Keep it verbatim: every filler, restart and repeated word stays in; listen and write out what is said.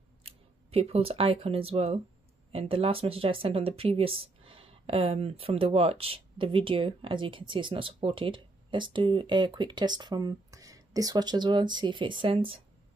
People's icon as well. And the last message I sent on the previous, um, from the watch, the video, as you can see, it's not supported. Let's do a quick test from this watch as well and see if it sends.